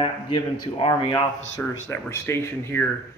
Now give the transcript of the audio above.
Given to Army officers that were stationed here.